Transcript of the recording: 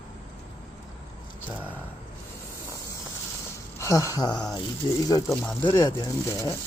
자, 하하, 이제 이걸 또 만들어야 되는데.